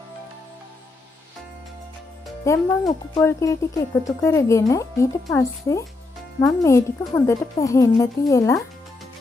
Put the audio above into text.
දැන් මං උකු පොල් කිරි ටික එකතු කරගෙන ඊට පස්සේ මං මේ ටික හොඳට පැහෙන්න තියලා.